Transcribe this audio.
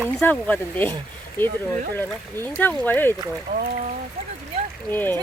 인사하고 가던데. 얘들은 어쩔려나? 인사하고 가요, 얘들은. 사줘주면? 예.